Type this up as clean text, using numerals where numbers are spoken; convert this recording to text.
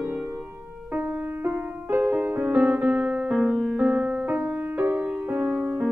(no speech)